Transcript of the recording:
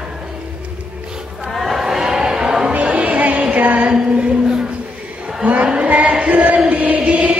มีให้กัน วันและคืนดีๆ